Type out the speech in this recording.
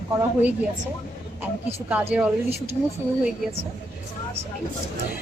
করা হয়ে গিয়েছে অ্যান্ড কিছু কাজের অলরেডি শুটিংও শুরু হয়ে গিয়েছে।